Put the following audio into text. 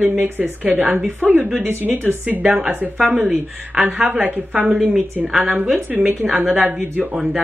Makes a schedule. And before you do this, you need to sit down as a family and have like a family meeting, and I'm going to be making another video on that.